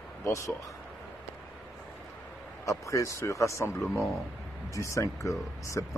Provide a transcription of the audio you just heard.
Bonsoir. Après ce rassemblement du 5 septembre,